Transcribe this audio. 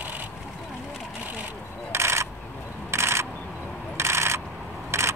他突然又把它说。